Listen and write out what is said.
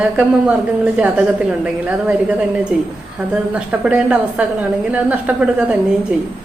കർമ്മമാർഗങ്ങൾ ജാതകത്തിലുണ്ടെങ്കിൽ അത് വരിക തന്നെ ചെയ്യും. അത് നഷ്ടപ്പെടേണ്ട അവസ്ഥകളാണെങ്കിൽ അത് നഷ്ടപ്പെടുക തന്നെയും ചെയ്യും.